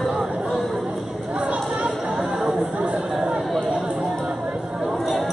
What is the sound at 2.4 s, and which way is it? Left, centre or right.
Chatter, right.